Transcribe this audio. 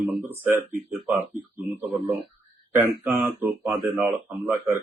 ہرمندر صاحب جی تے بھارتی حکومت ولوں ٹینکاں توپاں دے نال حملہ کر۔